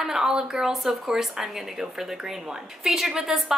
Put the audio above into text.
I'm an olive girl, so of course I'm gonna go for the green one. Featured with this